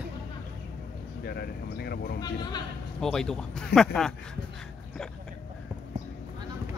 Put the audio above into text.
Biar ada, yang penting ada borong pira. Oh, kaitoka.